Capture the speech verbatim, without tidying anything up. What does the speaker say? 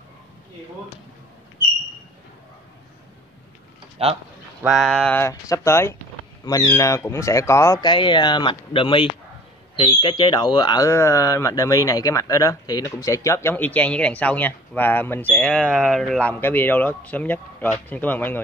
Đó, và sắp tới mình cũng sẽ có cái mạch dummy. Thì cái chế độ ở mạch dummy này, cái mạch đó đó thì nó cũng sẽ chớp giống y chang như cái đèn sau nha. Và mình sẽ làm cái video đó sớm nhất. Rồi, xin cảm ơn mọi người.